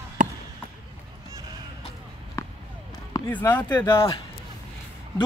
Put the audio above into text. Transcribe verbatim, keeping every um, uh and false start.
Vi znate da